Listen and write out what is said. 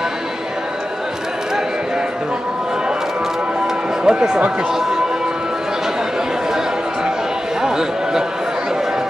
Okay sir. Okay.